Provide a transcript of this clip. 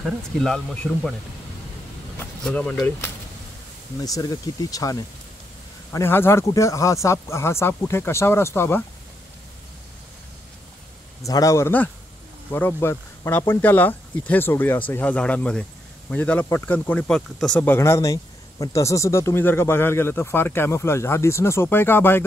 खरंच की लाल मशरूम पण आहेत. बघा मंडळी, निसर्ग किती छान आहे. आणि हा झाड कुठे, हा साप कुठे कशावर असतो आबा? झाडावर ना, बरोबर. पण आपण त्याला इथे सोडूया असं ह्या झाडांमध्ये, म्हणजे त्याला पटकन कोणी तसं बघणार नाही. पण तसं सुद्धा तुम्ही जर का बघायला गेलं तर फार कॅमोफ्लाज. हा दिसणं सोपं आहे का आबा? एकदा?